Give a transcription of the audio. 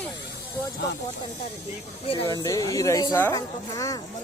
రోజుకో పూట తింటారు ఇది. చూడండి, ఈ రైసా? ఆ.